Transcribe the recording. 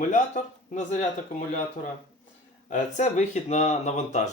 Акумулятор на заряд акумулятора. Це вихід на навантаження.